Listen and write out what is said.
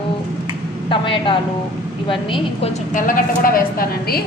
టమాటాలు ఇవన్నీ ఇంకొంచెం తెల్లగడ్డ కూడా వేస్తానండి.